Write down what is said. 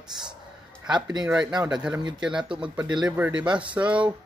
It's happening right now. Daghan naman yun kay nato magpa-deliver, di ba? So,